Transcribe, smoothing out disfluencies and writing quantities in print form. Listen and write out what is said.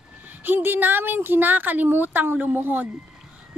Hindi namin kinakalimutang lumuhod.